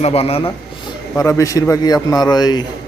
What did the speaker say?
বানায় না, ওরা বেশিরভাগই আপনার ওই।